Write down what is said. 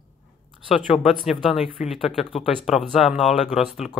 W zasadzie obecnie w danej chwili, tak jak tutaj sprawdzałem na Allegro, jest tylko